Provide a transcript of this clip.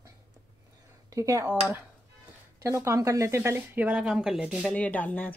ठीक है। और चलो काम कर लेते हैं, पहले ये वाला काम कर लेते हैं, पहले ये डालना है।